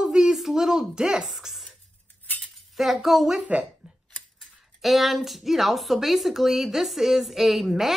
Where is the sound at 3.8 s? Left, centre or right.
Centre.